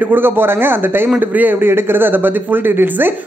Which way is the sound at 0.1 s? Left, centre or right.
Right.